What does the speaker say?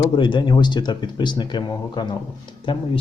Добрий день, гості та підписники мого каналу. Темою